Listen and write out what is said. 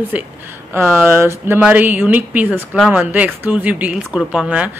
இந்த மாதிரி யூனிக் பீசஸ்க்கெலாம் வந்து எக்ஸ்க்ளூசிவ் டீல்ஸ் கொடுப்பாங்க.